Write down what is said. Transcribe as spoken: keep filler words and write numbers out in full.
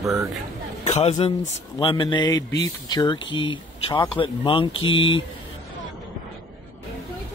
Berg. Cousins Lemonade, beef jerky, chocolate monkey.